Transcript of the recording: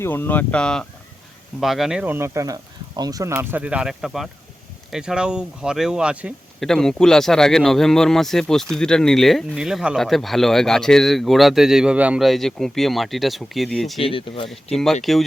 অন্য একটা বাগানের অন্য একটা অংশ, নার্সারির আর একটা পার্ট। এছাড়াও ঘরেও আছে। এটা মুকুল আসার আগে নভেম্বর মাসে প্রস্তুতিটা নিলে নিলে ভালো তাতে ভালো হয়। গাছের গোড়াতে যেইভাবে আমরা এই যে কুপিয়ে মাটিটা শুকিয়ে দিয়েছি, দিতে পারি, কিংবা কেউ।